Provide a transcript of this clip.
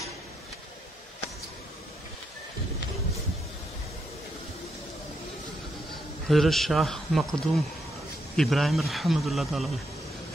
हज़रत शाह मखदूम इब्राहिम रहमतुल्लाह ताला।